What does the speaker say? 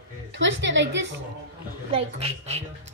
Twist it like this. Like.